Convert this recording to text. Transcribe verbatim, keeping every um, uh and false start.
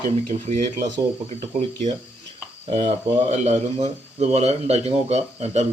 Chemical free ആയിട്ടുള്ള സോപ്പൊക്കെ ഇട്ട് കുളിക്കുക. അപ്പോൾ എല്ലാവരും ഒന്ന് ഇതുപോലെ ഉണ്ടാക്കി നോക്കുക. എന്നിട്ട്.